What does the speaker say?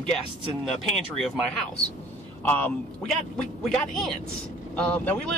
Guests in the pantry of my house. We got ants. Now we live